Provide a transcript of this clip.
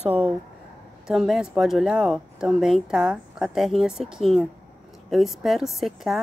Sol. Também, você pode olhar, ó, também tá com a terrinha sequinha. Eu espero secar.